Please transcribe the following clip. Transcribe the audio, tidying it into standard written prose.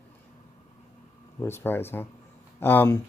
What a surprise, huh?